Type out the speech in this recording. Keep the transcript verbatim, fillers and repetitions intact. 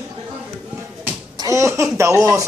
Mm, Dawo.